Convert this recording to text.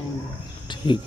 ठीक।